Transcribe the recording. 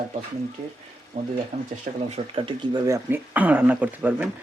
4-5 মিনিটের মধ্যে দেখানোর চেষ্টা করলাম শর্টকাটে কীভাবে আপনি রান্না করতে পারবেন।